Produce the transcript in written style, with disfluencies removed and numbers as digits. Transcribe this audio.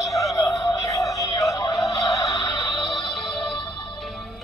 力が剣に宿る。